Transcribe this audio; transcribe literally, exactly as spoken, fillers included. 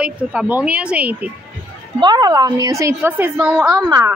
Tá bom, minha gente? Bora lá, minha gente, vocês vão amar.